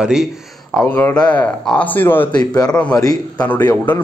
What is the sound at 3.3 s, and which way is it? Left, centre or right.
Speech, centre.